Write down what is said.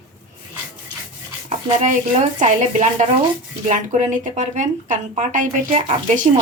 আপনারা এগুলো চাইলে ব্লেন্ডারও ব্লেন্ড করে নিতে পারবেন, কারণ পাটায় বেটে বেশি।